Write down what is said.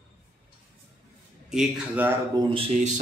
1200.